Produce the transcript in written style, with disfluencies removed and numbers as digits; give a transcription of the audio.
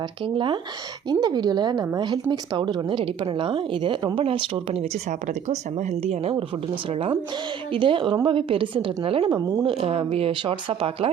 இருக்கீங்களா? இந்த வீடியோவில் நம்ம health mix powder ஒன்று ரெடி பண்ணலாம். இது ரொம்ப நாள் ஸ்டோர் பண்ணி வச்சு சாப்பிட்றதுக்கும் செம்ம ஹெல்த்தியான ஒரு ஃபுட்டுன்னு சொல்லலாம். இது ரொம்பவே பெருசுன்றதுனால நம்ம 3 ஷார்ட்ஸாக பார்க்கலாம்.